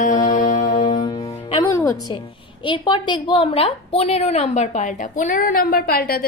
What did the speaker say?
এমন হচ্ছে। এরপর দেখব আমরা 15 নাম্বার পালটা। 15 নাম্বার পালটাতে।